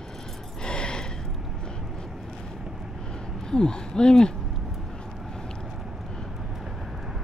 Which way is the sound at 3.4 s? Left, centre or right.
Centre.